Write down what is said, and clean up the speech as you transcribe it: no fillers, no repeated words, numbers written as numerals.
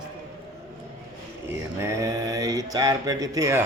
એને એ ચાર પેઢી થયા.